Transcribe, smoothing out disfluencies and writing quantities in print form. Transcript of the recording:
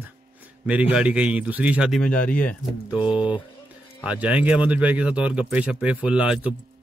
मेरी गाड़ी कहीं दूसरी शादी में जा रही है, तो आज जाएंगे मनोज भाई के साथ और गप्पे शप्पे फुल। आज तो।